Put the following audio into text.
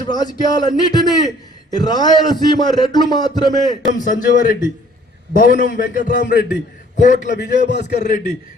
రాజకీయాలన్నిటినీ రాయలసీమ రెడ్లు మాత్రమే. సంజీవరెడ్డి, భవనం వెంకట్రామరెడ్డి, కోట్ల విజయభాస్కర్ రెడ్డి,